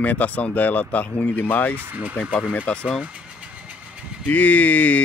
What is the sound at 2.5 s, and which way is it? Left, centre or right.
Speech, centre.